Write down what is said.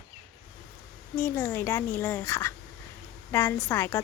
นี่เลยด้านนี้เลยค่ะ ด้านซ้ายก็